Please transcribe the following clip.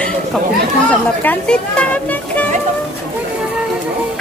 ขอบคุณทุกท่านสำหรับการติดตามนะคะ